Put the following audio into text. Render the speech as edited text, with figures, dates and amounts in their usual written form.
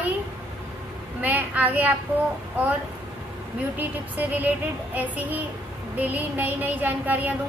मैं आगे आपको और ब्यूटी टिप्स से रिलेटेड ऐसी ही डेली नई नई जानकारियाँ दूँगी।